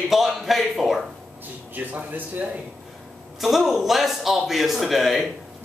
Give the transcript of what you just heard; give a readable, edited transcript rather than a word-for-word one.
Bought and paid for. Just like it is today. It's a little less obvious today.